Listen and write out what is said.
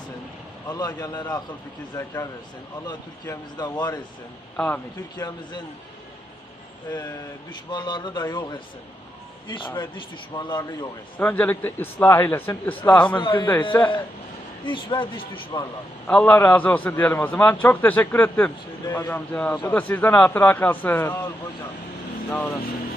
Allah genellere akıl, fikir, zeka versin. Allah Türkiye'mizi de var etsin. Amin. Türkiye'mizin düşmanlarını da yok etsin. İç ve dış düşmanlarını yok etsin. Öncelikle ıslah eylesin. Islahı mümkün değilse İç ve dış düşmanlar. Allah razı olsun diyelim o zaman. Çok teşekkür ettim. Şey değil, Yılmaz amca. Bu da sizden hatıra kalsın. Sağ ol hocam. Sağ olasın.